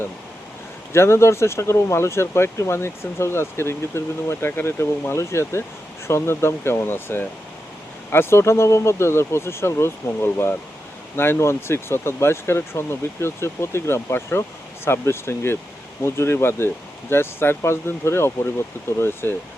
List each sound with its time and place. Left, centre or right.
0.9 s speech: left